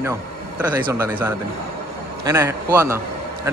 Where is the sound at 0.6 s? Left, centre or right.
Centre.